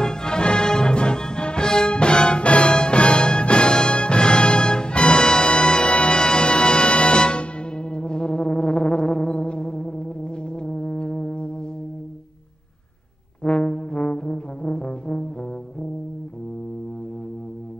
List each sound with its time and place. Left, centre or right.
0.0 s music: left
2.4 s music: left
13.4 s brass instrument: left